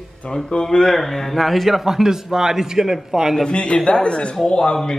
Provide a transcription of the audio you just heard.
Don't go over there, man. Now he's going to find a spot. He's going to find the If that is his hole, I'm